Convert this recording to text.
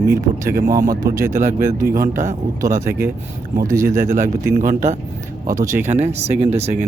মিরপুর থেকে মোহাম্মদপুর যেতে লাগবে 2 ঘন্টা, উত্তরা থেকে মতিঝিল যাইতে লাগবে 3 ঘন্টা, অথচ এখানে সেকেন্ডে সেকেন্ডে।